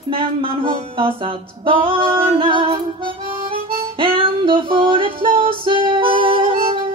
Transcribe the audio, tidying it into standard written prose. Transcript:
Men man hoppas att barna ändå får ett glas öl.